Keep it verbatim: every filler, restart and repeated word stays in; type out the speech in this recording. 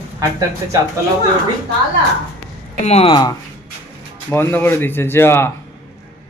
হাঁটতে হাঁটতে চারতলা অব্দি উঠি। মা বন্ধ করে দিচ্ছে, যা।